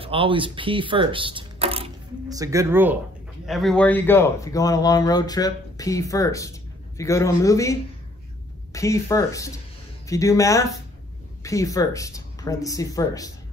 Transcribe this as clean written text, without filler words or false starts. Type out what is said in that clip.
Always pee first. It's a good rule. Everywhere you go, if you go on a long road trip, pee first. If you go to a movie, pee first. If you do math, pee first. Parenthesis first.